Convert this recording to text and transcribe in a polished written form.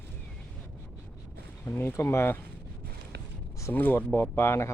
วันนี้ก็มา สำรวจบ่อปลานะครับ